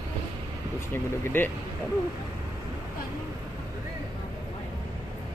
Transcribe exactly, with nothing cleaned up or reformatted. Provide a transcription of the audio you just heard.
Busnya gede-gede. Aduh.